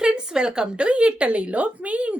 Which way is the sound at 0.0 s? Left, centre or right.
Centre.